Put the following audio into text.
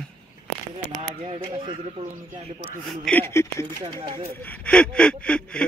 ନା ଆଜ୍ଞା, ଏଇଟା ମେସେଜରେ ପଳଉନି କି? ଆଗେ ପଠେଇଥିଲୁ ପରା, ସେଇଠି ସାର୍ ମାରିଦେ।